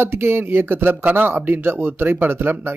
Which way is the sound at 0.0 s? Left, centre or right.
Right.